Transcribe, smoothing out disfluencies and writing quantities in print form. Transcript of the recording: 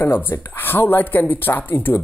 An object. How light can be trapped into a